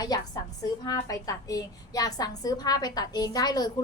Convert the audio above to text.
อยากสั่งซื้อผ้าไปตัดเอง อยากสั่งซื้อผ้าไปตัดเองได้เลยคุณ